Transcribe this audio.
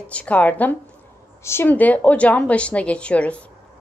Çıkardım. Şimdi ocağın başına geçiyoruz.